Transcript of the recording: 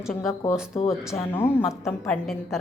కొంచెంగా కోస్తూ వచ్చాను. మొత్తం పండిన తర్వాత.